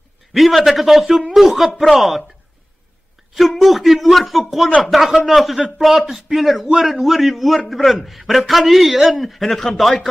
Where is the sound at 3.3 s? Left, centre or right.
Centre.